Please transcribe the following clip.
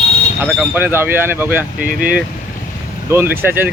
आता कंपनी जाऊया आणि बघूया की किती दोन रिक्षा चेंज.